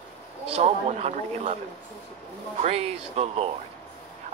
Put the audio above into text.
Psalm 111. Praise the Lord.